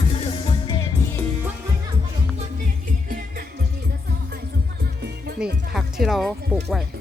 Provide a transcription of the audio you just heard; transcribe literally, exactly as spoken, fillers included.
นี่ผักที่เราปลูกไว้